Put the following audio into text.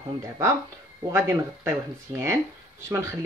دابا وغادي نغطيوه مزيان باش ما نخلي.